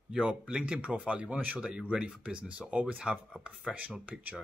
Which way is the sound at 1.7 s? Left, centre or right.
Centre.